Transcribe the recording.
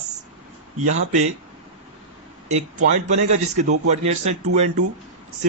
यहाँ पे एक पॉइंट बनेगा जिसके दो कोऑर्डिनेट्स हैं 2 and 2।